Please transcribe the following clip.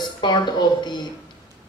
Part of the